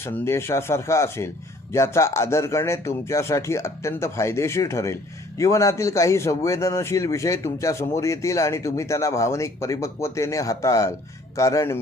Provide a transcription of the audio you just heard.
संदेशासारखा असेल, ज्याचा आदर करणे तुमच्यासाठी अत्यंत फायदेशीर ठरेल. जीवनातील काही संवेदनशील विषय तुमच्या समोर येतील आणि तुम्ही त्यांना भावनिक परिपक्वतेने हाताळाल, कारण.